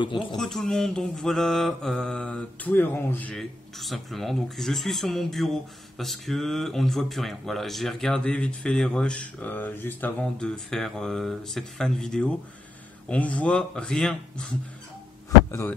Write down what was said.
Donc tout le monde, donc voilà, tout est rangé, tout simplement. Donc je suis sur mon bureau parce que on ne voit plus rien. Voilà, j'ai regardé vite fait les rushs juste avant de faire cette fin de vidéo. On ne voit rien. Attendez.